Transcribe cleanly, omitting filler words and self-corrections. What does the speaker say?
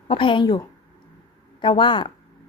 ก็แพงอยู่ แต่ว่า